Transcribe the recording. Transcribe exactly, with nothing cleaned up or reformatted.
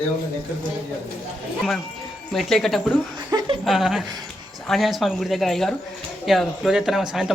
మనం మెట్లు ఎక్కేటప్పుడు ఆ, ఆంజనేయ స్వామి గుడి దగ్గర అయ్యగారు ఇక క్లోజ్ చేస్తాను సాయంత్రం.